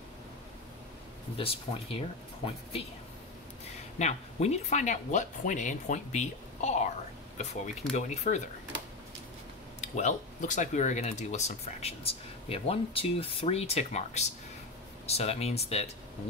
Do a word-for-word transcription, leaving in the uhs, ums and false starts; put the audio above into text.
This point here, point B. Now, we need to find out what point A and point B are before we can go any further. Well, looks like we are gonna deal with some fractions. We have one, two, three tick marks. So that means that